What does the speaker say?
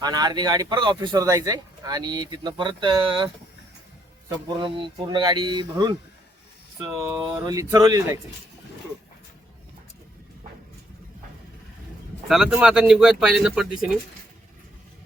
आणि अर्धी गाडी परत ऑफिसवर जायचंय आणि तिथनं परत संपूर्ण पूर्ण गाडी भरून चरोली जायचंय. चला तर मग आता निघूयात पहिल्यांदा परदेशीने.